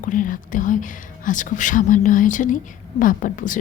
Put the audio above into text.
করে রাখতে হয়। আজ খুব সামান্য আয়োজনেই বাপ্পার পুজো।